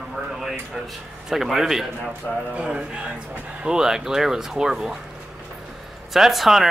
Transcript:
It's like a movie. Oh, that glare was horrible. So that's Hunter.